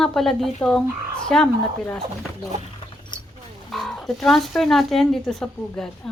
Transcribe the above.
Nga pala ditong 9 na pirasong itlog. I-transfer natin dito sa pugad.